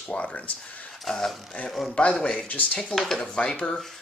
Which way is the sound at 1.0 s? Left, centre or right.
Centre.